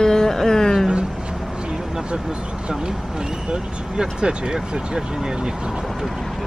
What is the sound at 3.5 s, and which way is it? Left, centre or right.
Speech, right.